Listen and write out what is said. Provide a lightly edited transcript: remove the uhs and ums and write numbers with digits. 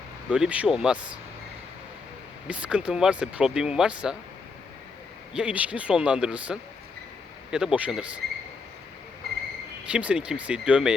Böyle bir şey olmaz. Bir sıkıntın varsa, bir problemin varsa ya ilişkini sonlandırırsın ya da boşanırsın. Kimsenin kimseyi dövmeye,